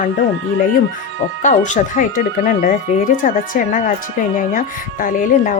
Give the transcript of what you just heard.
തണ്ടും ഇലയും ഒക്കെ ഔഷധമായിട്ട് എടുക്കുന്നുണ്ട്. വേര് ചതച്ച് എണ്ണ കാച്ചി കഴിഞ്ഞ് കഴിഞ്ഞാൽ തലയിലുണ്ടാവുന്ന